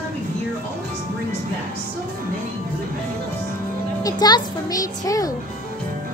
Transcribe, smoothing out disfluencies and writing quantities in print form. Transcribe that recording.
Time of year always brings back so many good memories. It does for me too.